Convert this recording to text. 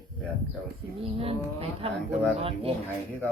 8 9 10 มีเงินไปทำบุญ แต่ว่า บ่ สิวงให้คือเก่า